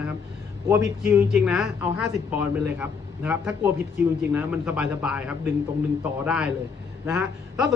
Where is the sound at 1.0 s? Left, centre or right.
Centre.